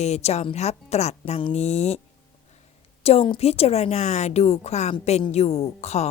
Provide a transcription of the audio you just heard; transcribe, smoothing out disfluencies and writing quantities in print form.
จอมทัพตรัสดังนี้ จงพิจารณาดูความเป็นอยู่ขอ